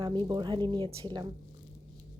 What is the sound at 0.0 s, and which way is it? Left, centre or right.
A woman's voice, right.